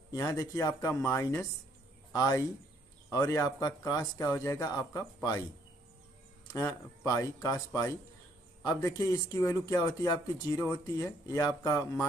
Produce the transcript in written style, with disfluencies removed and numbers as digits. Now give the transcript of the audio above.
यहाँ देखिए आपका माइनस आई और ये आपका कास क्या हो जाएगा आपका पाई, पाई कास पाई। अब देखिए इसकी वैल्यू क्या होती है आपकी, जीरो होती है। ये आपका।